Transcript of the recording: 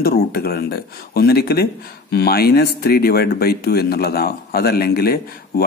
റൂട്ടുകളുണ്ട്. ഒന്നിരിക്കൽ -3 divide by 2 എന്നുള്ളതാണ്, അതല്ലെങ്കിൽ.